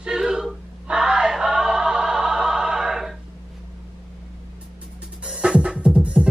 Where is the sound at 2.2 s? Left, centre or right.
Centre.